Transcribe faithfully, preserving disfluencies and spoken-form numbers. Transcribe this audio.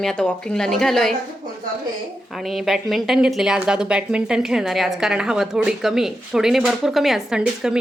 मी आता वॉकिंगला निघालोय फोन चालू आहे. आणि बॅडमिंटन घेतलेले. आज दादू बॅडमिंटन खेळणार आहे आज, कारण हवा थोडी कमी, थोडी नाही, भरपूर कमी, आज थंडीच कमी.